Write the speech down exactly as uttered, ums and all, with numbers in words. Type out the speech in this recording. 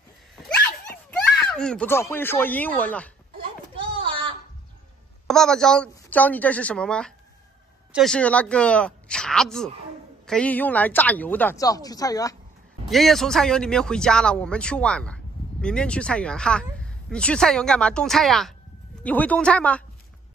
Let's go。嗯，不错，会说英文了。 Let's go 啊！爸爸教教你这是什么吗？这是那个碴子，可以用来榨油的。走，去菜园。爷爷从菜园里面回家了，我们去晚了，明天去菜园哈。你去菜园干嘛？种菜呀？你会种菜吗？